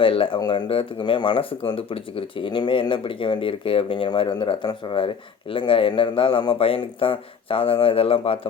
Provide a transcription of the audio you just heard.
இல்லை, அவங்க ரெண்டு பேர்த்துக்குமே மனசுக்கு வந்து பிடிச்சிக்கிருச்சு. இனிமேல் என்ன பிடிக்க வேண்டியிருக்கு அப்படிங்கிற மாதிரி வந்து ரத்னம் சொல்கிறாரு. இல்லைங்க, என்ன இருந்தாலும் நம்ம பையனுக்கு தான் சாதகம் இதெல்லாம் பார்த்த.